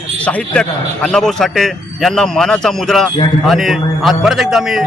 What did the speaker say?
साहित्यक अण्णाभाऊ साठे यांना मानाचा मुजरा. आणि आज परत एकदा मी.